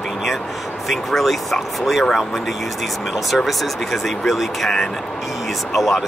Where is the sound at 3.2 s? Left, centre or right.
Centre.